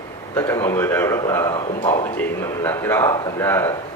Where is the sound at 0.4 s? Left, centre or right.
Centre.